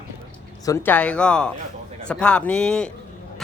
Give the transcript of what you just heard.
สนใจก็สภาพนี้